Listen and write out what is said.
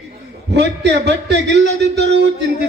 ಹೊಟ್ಟೆ ಬಟ್ಟೆಗಿಲ್ಲದಿದ್ದರೂ ಚಿಂತಿಸ.